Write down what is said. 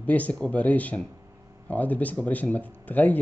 Basic operation أو عدد ال basic operation ما تتغير.